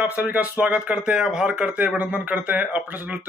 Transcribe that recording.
आप सभी का स्वागत करते हैं, आभार करते हैं, अभिनंदन करते हैं अपने चैनल।